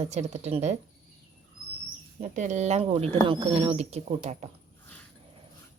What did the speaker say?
വെച്ചെടുത്തിട്ടുണ്ട്. എന്നിട്ട് എല്ലാം കൂടിയിട്ട് നമുക്കിങ്ങനെ ഒതുക്കി കൂട്ടാം കേട്ടോ.